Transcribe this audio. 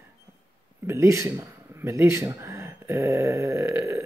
Bellissima, bellissima.